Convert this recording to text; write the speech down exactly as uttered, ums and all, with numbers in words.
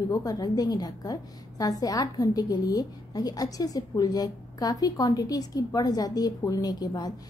भिगो कर रख देंगे ढककर सात से आठ घंटे के लिए, ताकि अच्छे से फूल जाए। काफ़ी क्वांटिटी इसकी बढ़ जाती है फूलने के बाद।